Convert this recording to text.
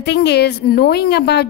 Thing is, knowing about